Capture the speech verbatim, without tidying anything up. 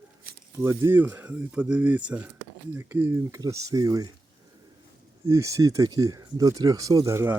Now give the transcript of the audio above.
Плодів, і подивіться, який він красивий. І всі такі до трьохсот грамів.